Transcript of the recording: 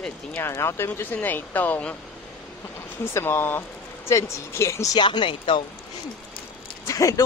很惊讶。然后对面就是那一栋什么震极天下那一栋，在路。